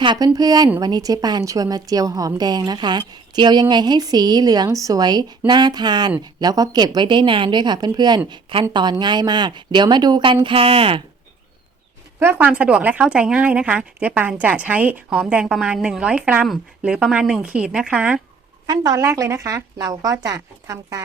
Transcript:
ค่ะเพื่อนๆ วันนี้เจ๊ปานชวนมาเจียวหอมแดงนะคะ เจียวยังไงให้สีเหลืองสวยน่าทาน แล้วก็เก็บไว้ได้นานด้วยค่ะเพื่อนๆ ขั้นตอนง่ายมาก เดี๋ยวมาดูกันค่ะ เพื่อความสะดวกและเข้าใจง่ายนะคะ เจ๊ปานจะใช้หอมแดงประมาณ 100 กรัม หรือประมาณ 1 ขีดนะคะ ขั้นตอนแรกเลยนะคะ เราก็จะทำการ